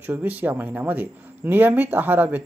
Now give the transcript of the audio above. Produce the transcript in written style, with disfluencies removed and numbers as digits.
24 या महिन्यामध्ये नियमित आहाराव्यतिरिक्त.